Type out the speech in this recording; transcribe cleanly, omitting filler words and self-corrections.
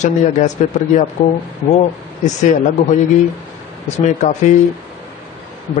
या gas paper की आपको वो इससे अलग होएगी। उसमें काफ़ी।